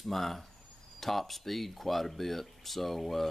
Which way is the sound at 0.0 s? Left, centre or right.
Centre.